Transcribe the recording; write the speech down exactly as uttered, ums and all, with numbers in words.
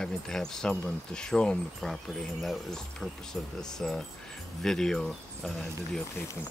Having to have someone to show them the property, and that was the purpose of this uh, video, uh, videotaping.